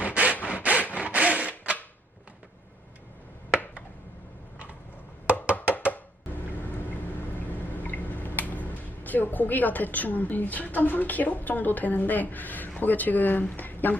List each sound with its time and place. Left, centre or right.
0.0 s sawing: right
0.4 s wood: right
5.2 s wood block: right
7.2 s a sound: left
12.8 s speech: left